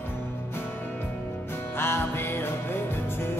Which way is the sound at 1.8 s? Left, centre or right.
Left.